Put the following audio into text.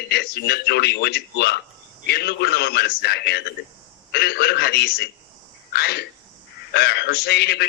സുന്നത്തിനോട് യോജിക്കുക എന്നുകൂടി നമ്മൾ മനസ്സിലാക്കേണ്ടതുണ്ട്. ഒരു ഹദീസ് അൻ ഹുസൈൻ.